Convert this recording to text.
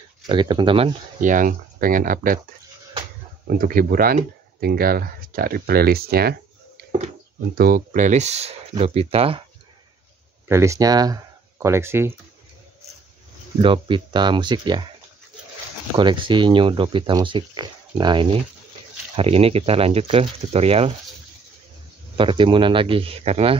Bagi teman-teman yang pengen update untuk hiburan, tinggal cari playlistnya. Untuk playlist Dopita, playlistnya koleksi Dopita Musik ya, koleksi New Dopita Musik. Nah, ini hari ini kita lanjut ke tutorial pertimunan lagi, karena